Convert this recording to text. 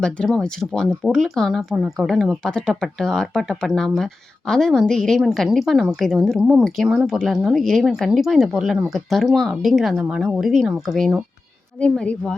பத்திரமா வச்சுருப்போம். அந்த பொருள் காணா போனால் கூட நம்ம பதட்டப்பட்டு ஆர்ப்பாட்டம் பண்ணாமல் அதை வந்து இறைவன் கண்டிப்பாக நமக்கு இது வந்து ரொம்ப முக்கியமான பொருளாக இருந்தாலும் இறைவன் கண்டிப்பாக இந்த பொருளை நமக்கு தருவான் அப்படிங்கிற அந்த மன உறுதி நமக்கு வேணும். அதே மாதிரி.